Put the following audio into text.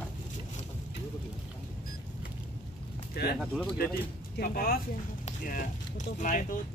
Diangkat dulu apa gimana? Jadi copot. Ya. Setelah itu.